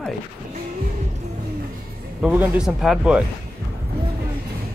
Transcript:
But we're going to do some pad work.